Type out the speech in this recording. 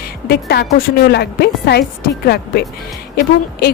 দেখতে আকর্ষণীয় লাগবে, সাইজ ঠিক রাখবে এবং।